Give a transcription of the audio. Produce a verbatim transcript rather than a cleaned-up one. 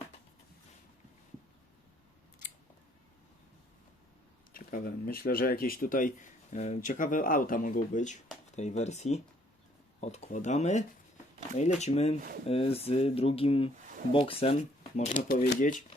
Ciekawe. Myślę, że jakieś tutaj e, ciekawe auta mogą być w tej wersji. Odkładamy. No i lecimy e, z drugim boksem, można powiedzieć.